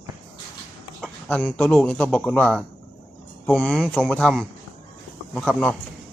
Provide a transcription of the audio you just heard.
อันตัวลูกนี่ต้องบอกกันว่า ผมส่งไปทำ นะครับเนาะ